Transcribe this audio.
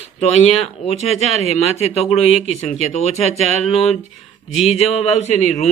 તો અહીંયા ઓછા 4 છે, માથે તગડો એકી સંખ્યા, તો ઓછા 4નો જે જવાબ આવશે ને.